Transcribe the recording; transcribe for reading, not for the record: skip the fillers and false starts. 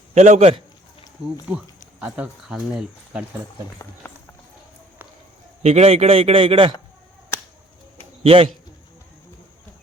ये लवकर. खूप आता खाल नाही काढ. इकडे इकडे इकडे इकडे ये.